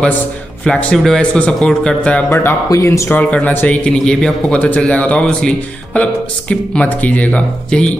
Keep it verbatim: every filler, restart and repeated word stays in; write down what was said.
बस flagship device को support करता है, बट आपको ये इंस्टॉल करना चाहिए कि नहीं ये भी आपको पता चल जाएगा। तो ऑब्वियसली मतलब स्किप मत कीजिएगा, यही।